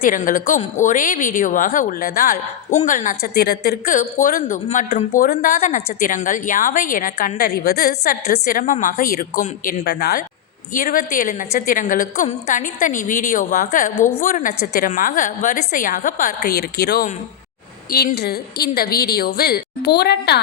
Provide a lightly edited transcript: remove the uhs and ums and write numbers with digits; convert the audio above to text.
நட்சத்திரங்களுக்கும் ஒரே வீடியோவாக உள்ளதால் உங்கள் நட்சத்திரத்திற்கு பொருந்தும் மற்றும் பொருந்தாத நட்சத்திரங்கள் யாவை என கண்டறிவது சற்று சிரமமாக இருக்கும் என்பதால் 27 நட்சத்திரங்களுக்கும் தனித்தனி வீடியோவாக ஒவ்வொரு நட்சத்திரமாக வரிசையாக பார்க்க இருக்கிறோம். இன்று இந்த வீடியோவில் பூரட்டாதி.